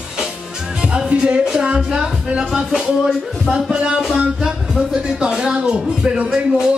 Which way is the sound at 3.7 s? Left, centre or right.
Centre.